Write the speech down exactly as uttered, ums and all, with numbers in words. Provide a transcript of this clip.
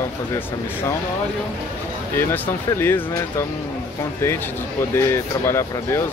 Vamos fazer essa missão. E nós estamos felizes, né? Estamos contentes de poder trabalhar para Deus.